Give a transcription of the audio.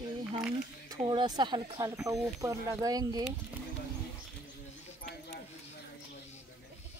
ये हम थोड़ा सा हल्का हल्का ऊपर लगाएंगे।